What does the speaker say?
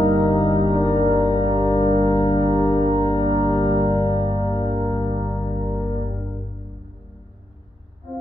(no speech)